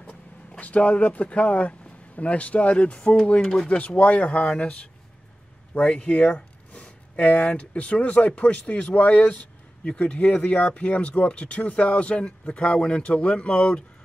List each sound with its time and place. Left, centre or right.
0.6 s speech: left
5.8 s speech: left